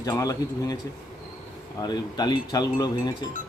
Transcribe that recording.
জানালা কিছু ভেঙেছে, আর এই টালির চালগুলো ভেঙেছে।